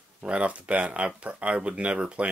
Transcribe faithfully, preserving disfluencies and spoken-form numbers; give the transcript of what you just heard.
Right off the bat, I, I would never play.